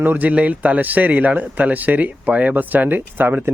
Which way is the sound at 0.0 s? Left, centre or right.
Right.